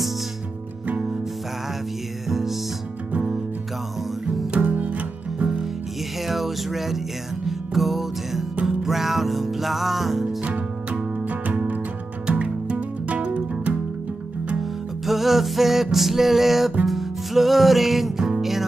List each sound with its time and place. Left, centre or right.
0.8 s music: right
2.2 s music: centre
3.1 s music: right
4.6 s music: right
5.4 s music: centre
6.2 s a sound: centre
7.4 s music: centre
10.4 s music: right
12.3 s music: right
14.6 s music: centre